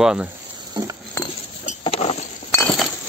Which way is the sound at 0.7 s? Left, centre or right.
Centre.